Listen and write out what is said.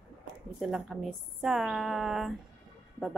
Dito lang kami sa baba.